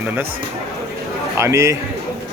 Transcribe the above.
अननस आणि.